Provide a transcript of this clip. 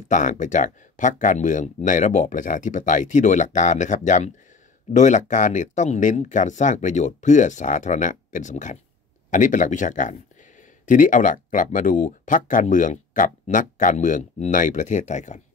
ต่างไปจากพรรคการเมืองในระบอบประชาธิปไตยที่โดยหลักการนะครับย้ำ โดยหลักการเนี่ยต้องเน้นการสร้างประโยชน์เพื่อสาธารณะเป็นสำคัญ อันนี้เป็นหลักวิชาการ ทีนี้เอาหลักกลับมาดูพรรคการเมืองกับนักการเมืองในประเทศไทยก่อน